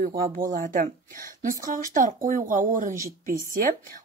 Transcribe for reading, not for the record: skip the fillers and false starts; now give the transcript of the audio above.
Қоюға болады. Нұсқағыштар қоюға орын жетпесе,